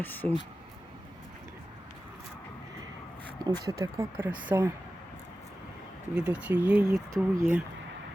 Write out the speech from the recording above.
Красу. Ось така краса від оцієї туї.